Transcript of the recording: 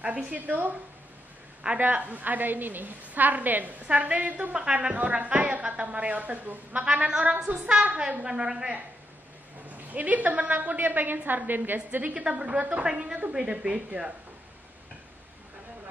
Habis itu ada ini nih, sarden. Sarden itu makanan orang kaya kata Mario Teguh. Makanan orang susah, bukan orang kaya. Ini temen aku dia pengen sarden guys. Jadi kita berdua tuh pengennya tuh beda-beda.